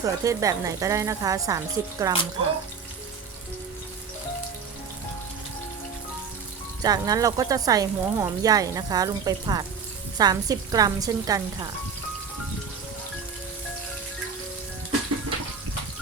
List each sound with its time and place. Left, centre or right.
0.0 s speech: centre
6.8 s speech: centre